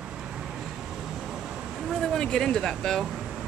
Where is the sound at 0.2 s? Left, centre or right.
Centre.